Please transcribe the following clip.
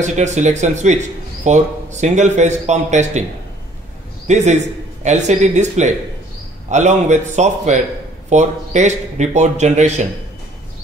Capacitor selection switch for single phase pump testing. This is LCD display along with software for test report generation.